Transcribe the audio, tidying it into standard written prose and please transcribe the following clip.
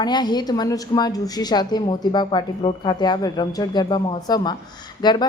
વાણિયા હેત મનોજકુમાર જોશી સાથે Moti Bagh party plot ખાતે આવેલ રમઝટ ગરબા મહોત્સવમાં ગરબા.